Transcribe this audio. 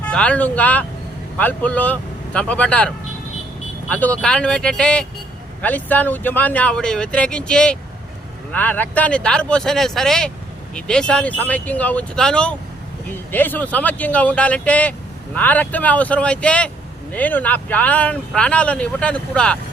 దారుణంగా కాల్పుల్లో చంపబడ్డారు. అందుకు కారణం ఏంటంటే ఖలిస్తాన్ ఉద్యమాన్ని ఆవిడ వ్యతిరేకించి నా రక్తాన్ని దారిపోసైనా సరే ఈ దేశాన్ని సమైక్యంగా ఉంచుతాను, ఈ దేశం సమైక్యంగా ఉండాలంటే నా రక్తమే అవసరమైతే నేను నా ప్రాణాలను ఇవ్వటానికి కూడా.